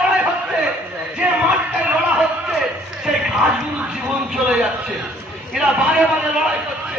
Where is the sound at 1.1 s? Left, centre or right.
Centre.